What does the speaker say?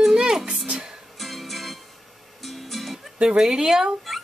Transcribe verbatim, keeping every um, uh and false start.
Next. The radio?